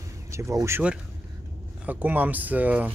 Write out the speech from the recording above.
Ceva ușor. Acum am să